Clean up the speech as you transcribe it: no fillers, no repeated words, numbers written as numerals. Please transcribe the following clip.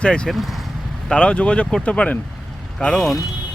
চাইছেন তারাও যোগাযোগ করতে পারেন, কারণ।